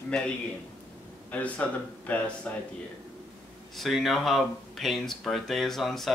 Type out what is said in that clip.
Megan, I just had the best idea. So you know how Peyton's birthday is on Saturday?